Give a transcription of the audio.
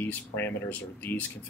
These parameters or these